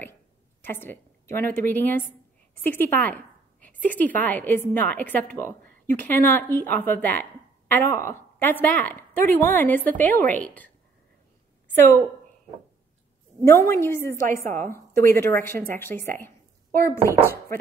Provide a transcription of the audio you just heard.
Tested it. Do you want to know what the reading is? 65. 65 is not acceptable. You cannot eat off of that at all. That's bad. 31 is the fail rate. So no one uses Lysol the way the directions actually say, or bleach for